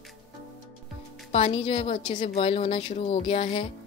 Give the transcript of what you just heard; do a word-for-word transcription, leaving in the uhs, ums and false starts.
पानी जो है वो अच्छे से बॉयल होना शुरू हो गया है।